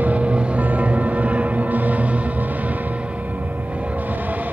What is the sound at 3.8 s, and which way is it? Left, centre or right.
Vehicle, right.